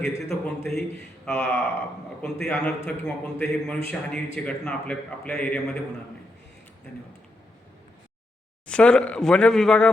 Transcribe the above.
घेतली तर कोणतेही अनर्थ किंवा कोणतेही मनुष्यहानीची घटना आपल्या आपल्या एरियामध्ये होणार नाही. धन्यवाद. सर, वन विभागा.